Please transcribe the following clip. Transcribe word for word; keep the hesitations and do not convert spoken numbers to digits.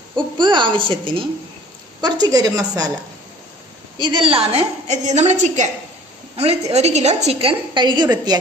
ഉപ്പ് ആവശ്യത്തിന്, കുറച്ച് ഗരം മസാല. ഇതെല്ലാമാണ് നമ്മൾ ചിക്കൻ. നമ്മൾ ഒരു കിലോ ചിക്കൻ കഴുകി വൃത്തിയാക്കി.